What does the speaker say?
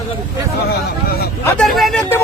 आदरणीय नेते.